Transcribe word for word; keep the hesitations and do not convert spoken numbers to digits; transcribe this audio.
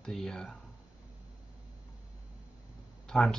The uh, time to